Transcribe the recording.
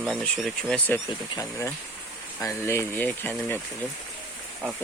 Ben de şöyle kümes yapıyordum kendime. Hani Lady'ye kendim yapıyordum.